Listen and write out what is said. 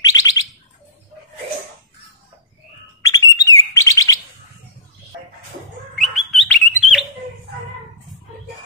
(no speech)